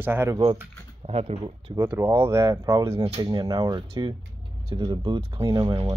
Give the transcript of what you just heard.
I had to go through all that. Probably is gonna take me an hour or two to do the boots, clean them and